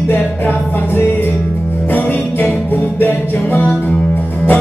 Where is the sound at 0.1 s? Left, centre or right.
Left.